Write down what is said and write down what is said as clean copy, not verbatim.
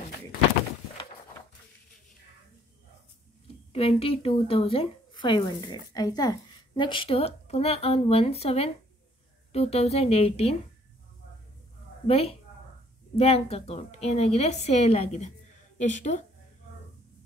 22,500 ಆಯಿತಾ? ನೆಕ್ಸ್ಟು ಪುನಃ on 1/7/2018 by bank account ಏನಾಗಿದೆ? ಸೇಲ್ ಆಗಿದೆ. ಎಷ್ಟು?